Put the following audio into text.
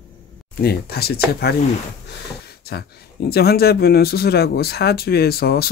네, 다시 제 발입니다. 자, 이제 환자분은 수술하고 4주에서